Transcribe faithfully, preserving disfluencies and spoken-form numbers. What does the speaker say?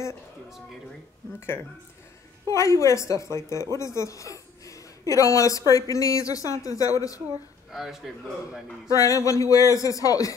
Give me some Gatorade. Okay. Why you wear stuff like that? What is the... You don't want to scrape your knees or something? Is that what it's for? I already scraped both of my knees. Brandon, when he wears his whole...